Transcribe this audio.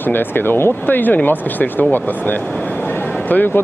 れないですけど、思った以上にマスクしてる人多かったですね。ということ